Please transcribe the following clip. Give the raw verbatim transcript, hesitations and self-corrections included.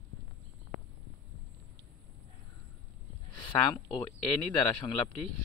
সাম ও any দ্বারা সংলাপটি।